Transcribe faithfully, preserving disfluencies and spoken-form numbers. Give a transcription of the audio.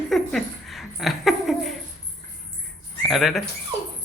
அடட.